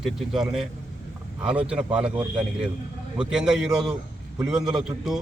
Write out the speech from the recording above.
చర్చించాలనే ఆలోచన పాలకవర్గానికి లేదు. ముఖ్యంగా ఈరోజు పులివెందుల చుట్టూ